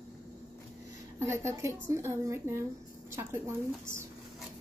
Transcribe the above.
I got cupcakes in the oven right now, chocolate ones.